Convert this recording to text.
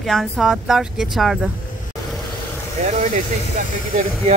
Yani saatler geçerdi. Eğer öyleyse 2 dakika gideriz. Diğer.